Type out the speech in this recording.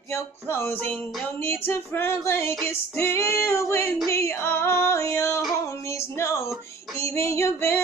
Your clothes, ain't no need to front like it's still with me. All your homies know, even your